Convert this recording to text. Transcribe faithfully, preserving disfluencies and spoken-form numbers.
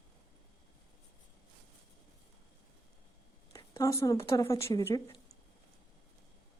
Daha sonra bu tarafa çevirip.